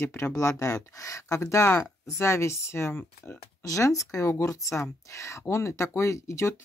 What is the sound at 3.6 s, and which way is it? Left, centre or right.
Speech, left.